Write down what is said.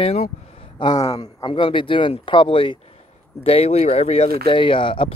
Channel. I'm going to be doing probably daily or every other day.